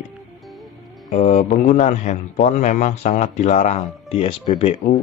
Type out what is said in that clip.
Penggunaan handphone memang sangat dilarang di SPBU.